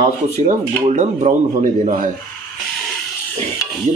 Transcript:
को सिर्फ golden brown होने देना है। ये।